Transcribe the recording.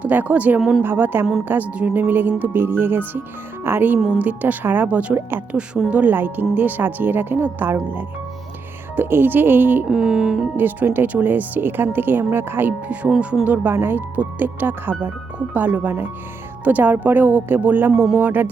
তো দেখো, যেমন ভাবা তেমন কাজ, দুজনে মিলে কিন্তু বেরিয়ে গেছি। আর এই মন্দিরটা সারা বছর এত সুন্দর লাইটিং দিয়ে সাজিয়ে রাখে না, দারুণ লাগে। তো এই যে এই রেস্টুরেন্টটায় চলে এসেছি, এখান থেকেই আমরা খাই। ভীষণ সুন্দর বানায়, প্রত্যেকটা খাবার খুব ভালো বানায়। তো যাওয়ার পরে ওকে বললাম মোমো অর্ডার।